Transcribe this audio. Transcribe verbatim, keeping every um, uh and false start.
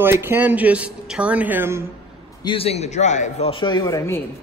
I can just turn him using the drives. I'll show you what I mean.